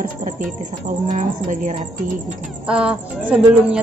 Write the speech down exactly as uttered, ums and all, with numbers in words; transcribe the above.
Seperti Tessa Kaunang sebagai Ratih gitu. Uh, sebelumnya.